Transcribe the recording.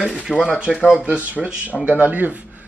If you want to check out this switch, I'm gonna leave